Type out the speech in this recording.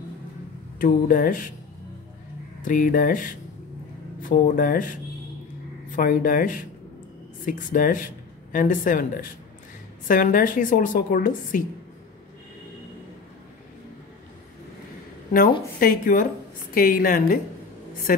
2 dash, 3 dash, 4 dash, 5 dash, 6 dash and 7 dash. 7 dash is also called C. Now take your scale and set.